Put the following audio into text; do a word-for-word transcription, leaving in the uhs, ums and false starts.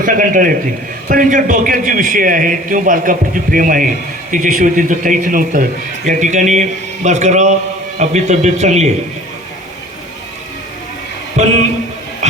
कंटाळा येत नाही, पण यांच्या डोक्यात जे विषय आहेत किंवा बालकाप्रती प्रेम आहे, त्याच्याशिवाय त्यांचं काहीच नव्हतं. या ठिकाणी भास्करराव, आपली तब्येत चांगली आहे, पण.